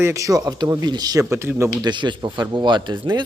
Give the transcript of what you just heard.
Якщо автомобіль ще потрібно буде щось пофарбувати знизу,